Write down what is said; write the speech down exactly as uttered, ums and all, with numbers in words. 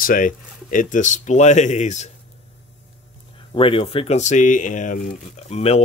Say it displays radio frequency and milli.